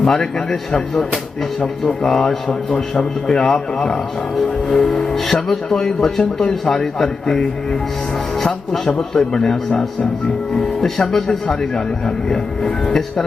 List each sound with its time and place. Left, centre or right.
0.0 s speech: centre
2.0 s speech: centre
9.0 s speech: centre
10.8 s speech: centre